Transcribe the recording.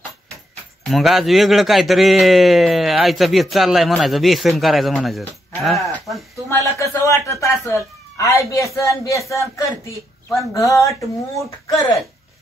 मग आज वेगळं काहीतरी आईचा बेत चाललाय म्हणायचं, बेसन करायचं म्हणायचं. हा, पण तुम्हाला कसं वाटत असल, आय बेसन बेसन करती, पण घट मूठ करल.